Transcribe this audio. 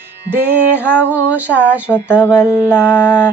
ದೇಹವು ಶಾಶ್ವತವಲ್ಲ.